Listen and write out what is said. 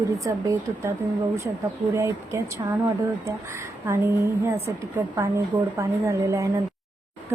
पुरीचा बेत होता. तुम्ही बघू शकता, पुऱ्या इतक्या छान वाटत होत्या आणि हे असं तिखट पाणी, गोड पाणी झालेलं आहे. नंतर.